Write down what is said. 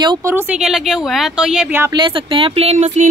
ये ऊपर उसी के लगे हुए हैं, तो ये भी आप ले सकते हैं। Plain muslin.